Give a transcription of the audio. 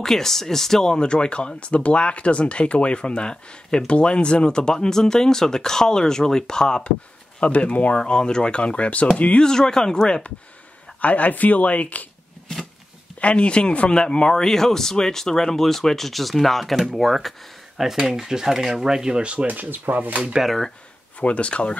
Focus is still on the Joy-Cons. The black doesn't take away from that. It blends in with the buttons and things, so the colors really pop a bit more on the Joy-Con grip. So if you use the Joy-Con grip, I feel like anything from that Mario Switch, the red and blue Switch, is just not going to work. I think just having a regular Switch is probably better for this color.